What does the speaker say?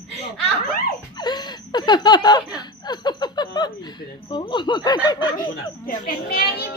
เอา เป็นแม่อี